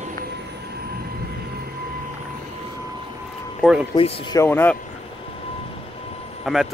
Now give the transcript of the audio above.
Portland Police is showing up. I'm at the